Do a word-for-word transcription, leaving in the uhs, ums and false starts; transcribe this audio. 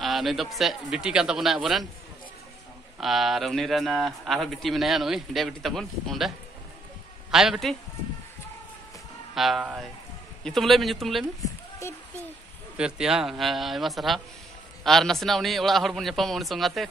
नुई दो पसे बिटी कान तबोना अबोरेन और उनी रेन आरहो बिटी मेनाया नुई डे बिटी तबुन ओंडे। हाय में बेटी, हाय। nyutum लय में, nyutum लय में। पीर्ति। हाँ हाँ आयमा सारहाव। और नासेना उनी ओड़ाग हड़ बन ᱧᱟᱯᱟᱢ उनी संगाते।